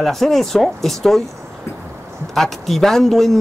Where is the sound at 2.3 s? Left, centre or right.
Centre.